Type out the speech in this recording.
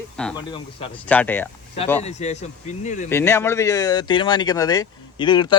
വണ്ടി നമുക്ക് start start ചെയ്യാം. സ്റ്റാർട്ട് ചെയ്തതിന് ശേഷം പിന്നീട് പിന്നെ നമ്മൾ തീരുമാനിക്കുന്നത് ഇത് ഇവിടുത്തെ.